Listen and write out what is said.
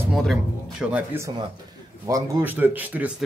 Смотрим, что написано. Вангую, что это 400.